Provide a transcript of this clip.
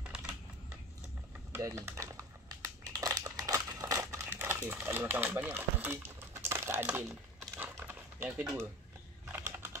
Dari. Okay, tak boleh makan banyak, nanti tak adil. Yang kedua.